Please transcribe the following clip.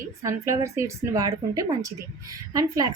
Sunflower సీడ్స్ని వాడుకుంటే మంచిది. And flax.